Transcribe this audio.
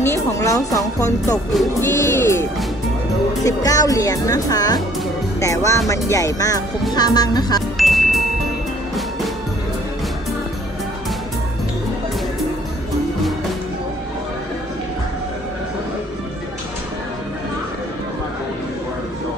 นี่ของเราสองคนตกอยู่ที่ 19 เหรียญนะคะ แต่ว่ามันใหญ่มากคุ้มค่ามากนะคะ